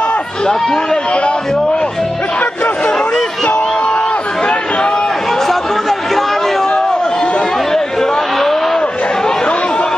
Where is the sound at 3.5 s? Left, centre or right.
Left.